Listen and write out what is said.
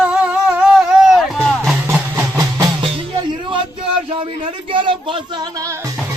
இங்க 26 சாமி நடுக்கிற பாசான.